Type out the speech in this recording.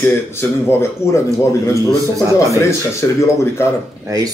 Porque você não envolve a cura, não envolve grandes problemas, então fazer ela fresca, servir logo de cara. É isso.